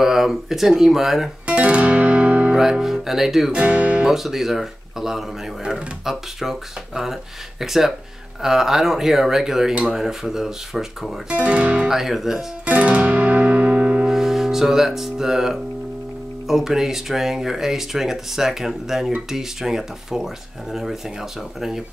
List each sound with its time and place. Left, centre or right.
0.0 s speech: centre
1.4 s music: right
2.5 s speech: centre
3.5 s speech: right
4.0 s speech: centre
11.2 s speech: right
11.9 s speech: centre
12.6 s music: right
14.1 s speech: centre